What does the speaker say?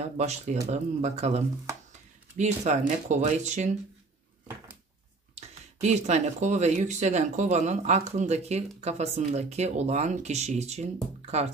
Başlayalım bakalım. Bir tane kova için, bir tane kova ve yükselen kovanın aklındaki, kafasındaki olan kişi için kart.